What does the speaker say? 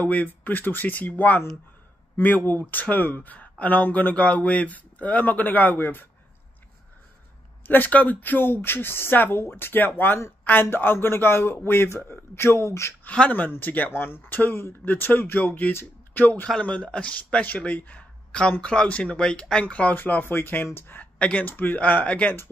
With Bristol City 1, Millwall 2, and I'm going to go with, who am I going to go with? Let's go with George Saville to get one, and I'm going to go with George Honeyman to get one. The two Georges, George Honeyman especially, come close in the week and close last weekend against.